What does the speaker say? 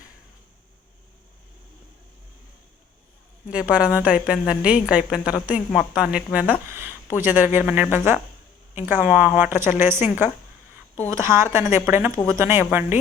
దీపారాధన అయితే అయిపోయిందండి. ఇంకా అయిపోయిన తర్వాత ఇంక మొత్తం అన్నిటి మీద పూజ ద్రవ్యాలు అన్నిటి మీద ఇంకా వాటర్ చల్లేసి ఇంకా పువ్వు హారతి అనేది ఎప్పుడైనా పువ్వుతోనే ఇవ్వండి.